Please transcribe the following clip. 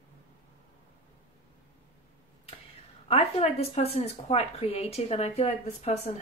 I feel like this person is quite creative, and I feel like this person